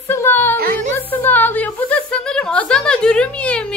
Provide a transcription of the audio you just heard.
Nasıl ağlıyor, nasıl ağlıyor? Bu da sanırım Adana dürüm yemiş.